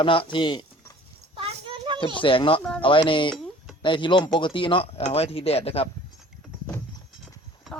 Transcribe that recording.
เนาะที่ ทึบแสงเนาะเอาไว้ในที่ร่มปกติเนาะเอาไว้ที่แดดนะครับ